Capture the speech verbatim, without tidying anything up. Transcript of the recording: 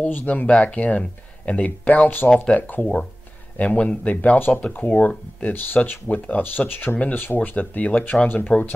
Pulls them back in, and they bounce off that core. And when they bounce off the core, it's such with uh, such tremendous force that the electrons and protons